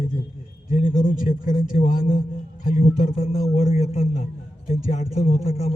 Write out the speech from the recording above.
पाहिजे, जेणेकरून शेतकऱ्यांची वाहनं खाली उतरताना, वर येताना त्यांची अडचण होता कामा.